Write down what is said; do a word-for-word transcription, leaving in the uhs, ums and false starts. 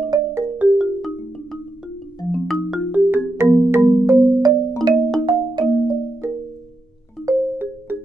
(no speech)